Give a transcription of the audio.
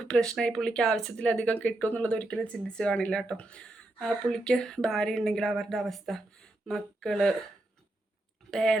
പ്രശ്നമായി പുള്ളിക്ക് ആവശ്യത്തിലധികം കിട്ടുമെന്നുള്ളത് ഒരിക്കലും ചിന്തിച്ച് കാണില്ല കേട്ടോ. ആ പുള്ളിക്ക് ഭാര്യ ഉണ്ടെങ്കിൽ അവരുടെ അവസ്ഥ, മക്കൾ, പേര.